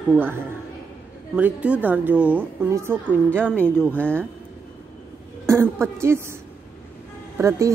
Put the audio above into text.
हुआ है। मृत्यु दर जो 1951 में जो है 25 प्रति।